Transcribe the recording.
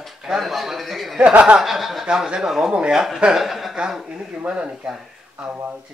Kang, Kang, saya nggak ngomong ya. Kang, ini gimana nih, Kang? Awal.